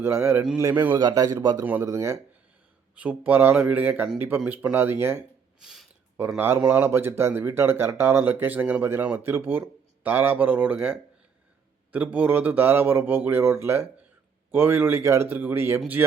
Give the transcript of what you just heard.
கொடுக்குறாங்க. ரெண்டுலேயுமே உங்களுக்கு அட்டாச்சு பாத்ரூம் வந்துடுதுங்க. சூப்பரான வீடுங்க, கண்டிப்பாக மிஸ் பண்ணாதீங்க. ஒரு நார்மலான பட்ஜெட் தான். இந்த வீட்டோட கரெக்டான லொக்கேஷன் எங்கன்னு பார்த்தீங்கன்னா நம்ம திருப்பூர் தாராபுரம் ரோடுங்க. திருப்பூர் வந்து தாராபுரம் போகக்கூடிய ரோட்டில் கோவில் வழிக்கு அடுத்து இருக்கக்கூடிய எம்ஜிஆர்.